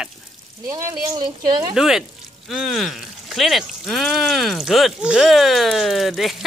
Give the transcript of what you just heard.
លាងលាងលាងជើង Do it. Clean it. Good, good.